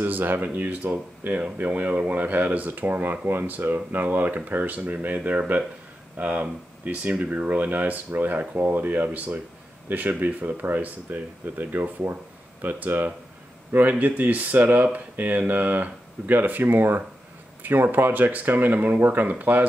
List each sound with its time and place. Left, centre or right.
0.0 s speech: right